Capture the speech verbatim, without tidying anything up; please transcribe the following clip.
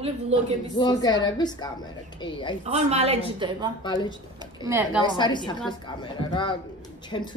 ვლოგების ვლოგერების კამერა, კი, აი. აღარ მალე ჯდება. მალე ჯდება, კი. მე ეს არის სახლის კამერა რა, ჩემთვის.